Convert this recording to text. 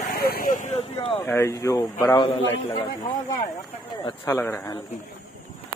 जो बड़ा वाला लाइट लगा दिया, अच्छा लग रहा है लेकिन।